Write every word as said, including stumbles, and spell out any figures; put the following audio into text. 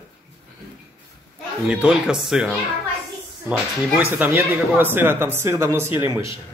Не только с сыром. Макс, не бойся, там нет никакого сыра, там сыр давно съели мыши.